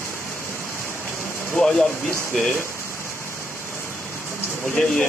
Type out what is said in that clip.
2020 से मुझे ये।